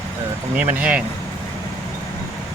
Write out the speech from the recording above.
ตรงนี้มันแห้ง